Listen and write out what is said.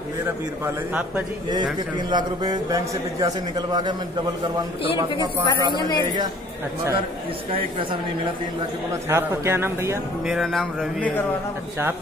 मेरा वीरपाल है जी। आपका जी? ये इसके 3 लाख रुपए बैंक से पिज्जा से निकलवा के मैं डबल करवा दूंगा, 5 साल में ले गया। अच्छा। मगर इसका एक पैसा भी नहीं मिला। 3 लाख के बोला। आपका क्या नाम भैया? मेरा नाम रवि है। अच्छा, आप।